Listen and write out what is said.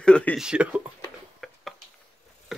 Really sure.